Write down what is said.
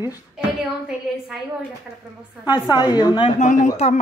Ele ontem, ele saiu hoje daquela promoção. Ah, saiu, né? Não, não tá.